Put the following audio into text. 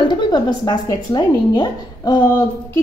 multiple purpose பேஸ்கெட்ஸில் நீங்கள்